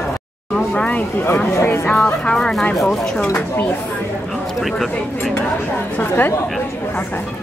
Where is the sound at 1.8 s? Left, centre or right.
Left.